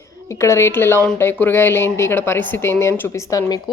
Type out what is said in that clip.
ఇక్కడ రేట్లు ఎలా ఉంటాయి, కూరగాయలు ఏంటి, ఇక్కడ పరిస్థితి ఏంది అని చూపిస్తాను మీకు.